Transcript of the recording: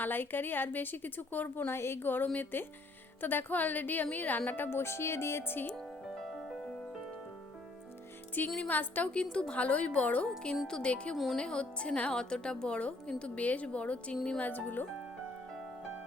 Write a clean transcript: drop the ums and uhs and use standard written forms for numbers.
মালাইকারি, আর বেশি কিছু করব না এই গরমেতে। তো দেখো অলরেডি আমি রান্নাটা বসিয়ে দিয়েছি। চিংড়ি মাছটাও কিন্তু ভালোই বড়, কিন্তু দেখে মনে হচ্ছে না অতটা বড়, কিন্তু বেশ বড় চিংড়ি মাছগুলো।